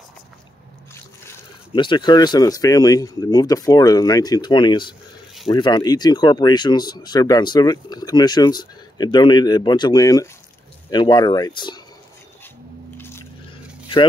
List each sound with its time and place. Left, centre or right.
1.7 s speech: centre
12.9 s squish: centre